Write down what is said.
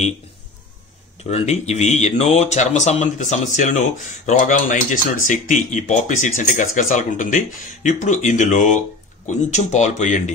చూడండి, ఇవి ఎన్నో చర్మ సంబంధిత సమస్యలను, రోగాలను నయం చేసిన శక్తి ఈ పాపీ సీడ్స్ అంటే గసగసాలకు ఉంటుంది. ఇప్పుడు ఇందులో కొంచెం పాలు పోయండి.